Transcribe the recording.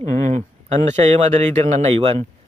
Ano siya yung mother leader na naiwan.